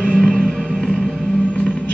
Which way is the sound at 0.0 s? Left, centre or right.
Centre.